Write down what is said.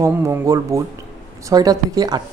সোম, মঙ্গল, বুধ 6টা থেকে 8টা।